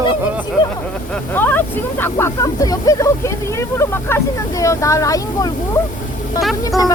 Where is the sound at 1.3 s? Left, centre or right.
Centre.